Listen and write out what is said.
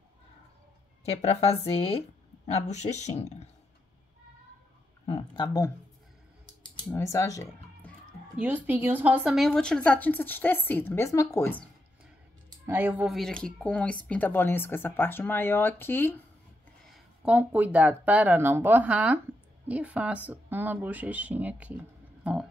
Que é pra fazer a bochechinha. Tá bom. Não exagero. E os pinguinhos rosas também eu vou utilizar tinta de tecido, mesma coisa. Aí, eu vou vir aqui com esse pinta-bolinhas com essa parte maior aqui. Com cuidado para não borrar. E faço uma bochechinha aqui, ó.